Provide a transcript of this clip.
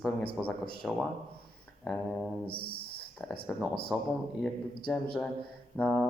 Zupełnie spoza kościoła, z pewną osobą i jakby widziałem, że na